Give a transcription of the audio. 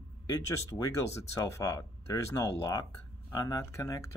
It just wiggles itself out. There is no lock on that connector.